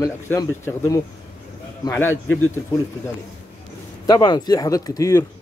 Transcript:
الأجسام بيستخدموا معلقه زبدة الفول السوداني. طبعا في حاجات كتير.